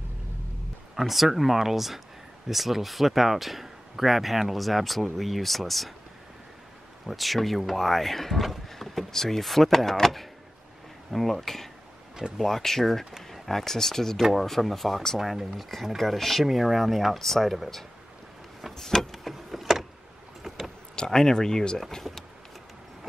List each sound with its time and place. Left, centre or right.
0.9 s speech: centre
7.1 s speech: centre
18.8 s vehicle: centre
19.1 s vehicle: centre
20.9 s speech: centre
22.0 s speech: centre